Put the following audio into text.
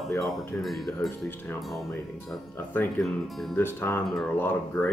The opportunity to host these town hall meetings. I think in this time there are a lot of gray